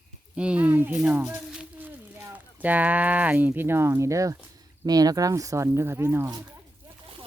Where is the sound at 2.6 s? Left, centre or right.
Right.